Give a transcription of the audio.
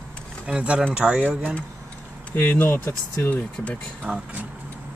And is that Ontario again? No, that's still Quebec. Oh, okay.